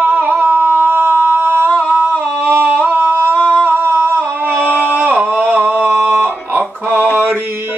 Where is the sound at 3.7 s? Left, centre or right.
Right.